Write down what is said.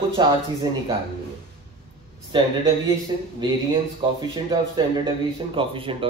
चार चीजें निकालनी है, standard deviation, variance, coefficient of standard deviation, coefficient.